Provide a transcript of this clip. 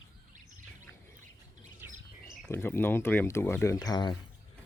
ส่วนครับน้องเตรียมตัวเดินทาง